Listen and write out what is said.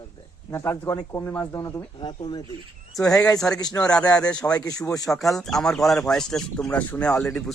না, তার থেকে অনেক কমে মাছ দাও না তুমি? হ্যাঁ, কমে দিই। তো hey guys, Hare Krishna, Radhe Radhe, সবাইকে শুভ সকাল। আমার গলার ভয়েসটা তোমরা শুনে অলরেডি।